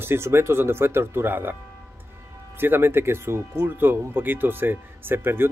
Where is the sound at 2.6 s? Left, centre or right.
Right.